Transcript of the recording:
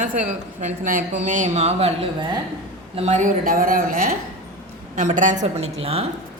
Friends, நான் எப்போவுமே மாவு அள்ளுவேன். இந்த மாதிரி ஒரு டவராவில் நம்ம ட்ரான்ஸ்ஃபர் பண்ணிக்கலாம்.